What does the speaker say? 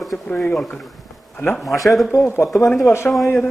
കുറേ ആൾക്കാർ. അല്ല മാഷേ, അതിപ്പോ 10-15 വർഷമായി അത്.